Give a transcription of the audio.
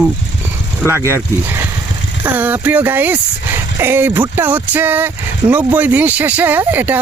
লাগে আর কি। প্রিয় গাইস, এই ভুট্টা হচ্ছে 90 দিন শেষে এটা।